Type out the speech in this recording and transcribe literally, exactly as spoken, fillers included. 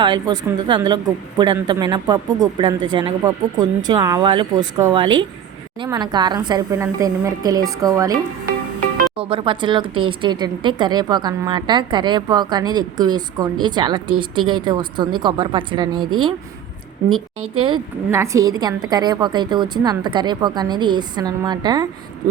Oil పోసుకున్న తర్వాత అందులో గుప్పుడంత మినపప్పు, గుప్పుడంత శనగపప్పు, కొంచెం ఆవాలు పోసుకోవాలి. మన కారం సరిపోయినంత ఎండుమిరపకాయలు వేసుకోవాలి. కొబ్బరి పచ్చడిలో ఒక టేస్ట్ ఏంటంటే కరివేపాకు అనమాట. కరివేపాకు అనేది ఎక్కువ వేసుకోండి, చాలా టేస్టీగా అయితే వస్తుంది కొబ్బరి పచ్చడి అనేది. అయితే నా చేతికి ఎంత కరివేపాకు అయితే వచ్చిందో అంత కరివేపాకు అనేది వేస్తాను అనమాట.